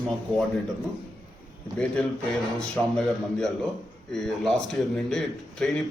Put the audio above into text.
మా కోఆర్డినేటర్ను. Bethel prayer house Shyam Nagar నంద్యాలలో ఈ లాస్ట్ ఇయర్ నుండి ట్రైనీ.